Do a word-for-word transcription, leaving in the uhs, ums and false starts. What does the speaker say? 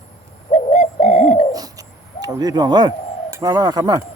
อืม เอาดีพี่น้องเอ้ยมามาครับมา